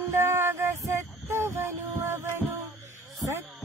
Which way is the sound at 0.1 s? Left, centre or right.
Right.